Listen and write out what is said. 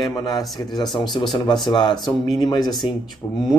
Na cicatrização, se você não vacilar, são mínimas, assim, tipo, muito.